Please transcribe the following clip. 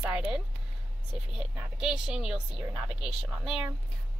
Excited. So if you hit navigation, you'll see your navigation on there.